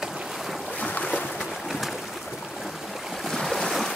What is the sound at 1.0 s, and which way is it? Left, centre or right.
Boat, centre.